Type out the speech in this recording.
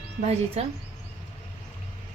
भाजीचा.